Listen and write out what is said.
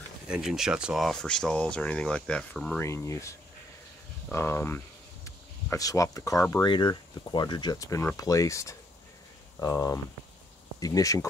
Engine shuts off or stalls or anything like that for marine use. I've swapped the carburetor. The Quadrajet's been replaced. Ignition